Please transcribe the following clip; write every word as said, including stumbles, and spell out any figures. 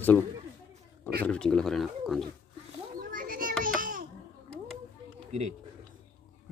চলো, auto circuit fitting করলে পারে না। কিরে?